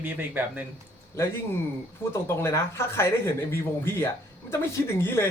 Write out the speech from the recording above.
ไปอีกแบบหนึ่ง แล้วยิ่งพูดตรงๆเลยนะ ถ้าใครได้เห็น MV วงพี่อ่ะ มันจะไม่คิดอย่างนี้เลย